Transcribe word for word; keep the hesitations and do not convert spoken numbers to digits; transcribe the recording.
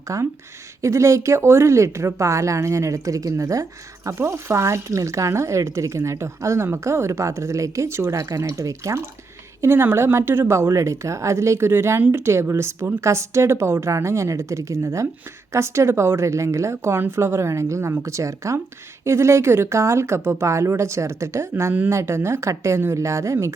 നോക്കാം. ഇതിലേക്ക് ഒരു ലിറ്റർ പാലാണ് ഞാൻ എടുത്തിരിക്കുന്നത്. അപ്പോൾ ഫാറ്റ് മിൽക്കാണ് എടുത്തിരിക്കുന്നത് കേട്ടോ. അത് നമുക്ക് ഒരു പാത്രത്തിലേക്ക് ചൂടാക്കാനായിട്ട് വെക്കാം. ഇനി നമ്മൾ മറ്റൊരു ബൗൾ എടുക്കുക. അതിലേക്കൊരു രണ്ട് table spoon custard പൗഡറാണ് ഞാൻ എടുത്തിരിക്കുന്നത്. കസ്റ്റേർഡ് പൗഡർ ഇല്ലെങ്കിൽ കോൺഫ്ലവർ വേണമെങ്കിൽ നമുക്ക് ചേർക്കാം. ഇതിലേക്കൊരു കാൽ കപ്പ് പാലൂടെ ചേർത്തിട്ട് നന്നായിട്ടൊന്ന് കട്ടയൊന്നുമില്ലാതെ മിക്സ്.